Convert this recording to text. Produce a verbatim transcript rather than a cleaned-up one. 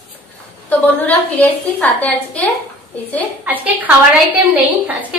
তো বন্ধুরা ফিরে এসেছি, সাথে আজকে এই যে আজকে খাবার আইটেম নেই, আজকে।